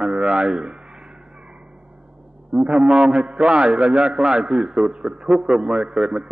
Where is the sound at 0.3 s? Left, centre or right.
Centre.